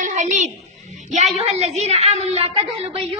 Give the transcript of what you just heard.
الحميد. يا أيها الذين آمنوا لا تدخلوا بيوت.